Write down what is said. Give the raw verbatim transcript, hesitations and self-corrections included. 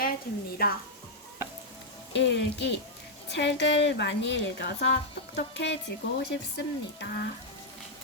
됩니다. 일기. 책을 많이 읽어서 똑똑해지고 싶습니다.